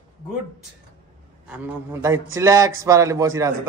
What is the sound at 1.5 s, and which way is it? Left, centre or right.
Speech, centre.